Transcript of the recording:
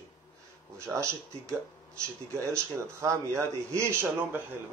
ובשעה שתיגאל שכינתך מיד יהי שלום בחיל.